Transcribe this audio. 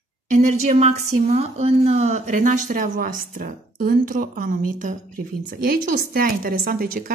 Energie maximă în renașterea voastră, într-o anumită privință. E aici o stea interesantă, aici.